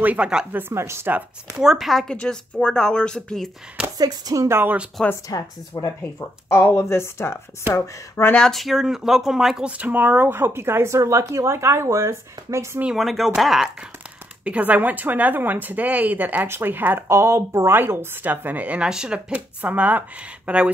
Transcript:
Believe I got this much stuff. 4 packages, $4 a piece, $16 plus taxes what I paid for all of this stuff. So run out to your local Michael's tomorrow. Hope you guys are lucky like I was. Makes me want to go back because I went to another one today that actually had all bridal stuff in it, and I should have picked some up, but I was